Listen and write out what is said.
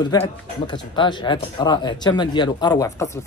بعد ما كتبقاش. عطر رائع، الثمن ديالو أروع في قصر.